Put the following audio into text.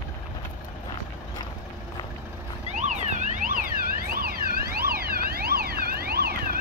(no speech)